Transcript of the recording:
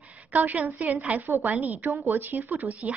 高盛私人财富管理中国区副主席。